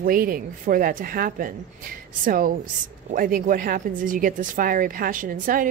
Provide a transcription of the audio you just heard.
Waiting for that to happen. So I think what happens is you get this fiery passion inside.